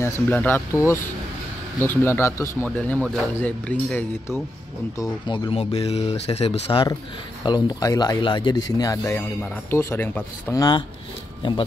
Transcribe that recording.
900. Untuk 900 modelnya model zebring kayak gitu untuk mobil-mobil cc besar. Kalau untuk Ayla aja di sini ada yang 500, ada yang 4,5, yang 4.